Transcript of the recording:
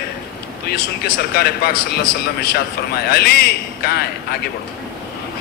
तो ये सुन के सरकार पाक सल्लल्लाहु अलैहि वसल्लम इरशाद फरमाए, अली कहाँ है, आगे बढ़ो।